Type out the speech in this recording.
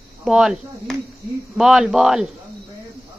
Ball ball ball.